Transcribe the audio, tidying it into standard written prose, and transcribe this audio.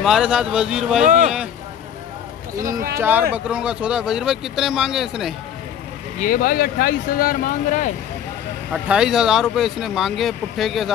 हमारे साथ वजीर भाई भी हैं। इन चार बकरों का सौदा। वजीर भाई, कितने मांगे इसने? ये भाई 28,000 मांग रहा है। 28,000 रुपये इसने मांगे पुट्ठे के साथ।